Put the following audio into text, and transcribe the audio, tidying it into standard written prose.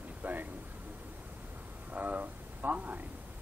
And things. Fine.